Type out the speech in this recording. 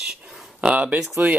Basically,